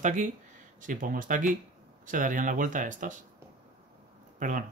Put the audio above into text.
Aquí, si pongo esta aquí, se darían la vuelta a estas. Perdona.